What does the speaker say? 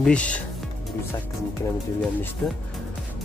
5 108 ming kilometr yurgan deyishdi.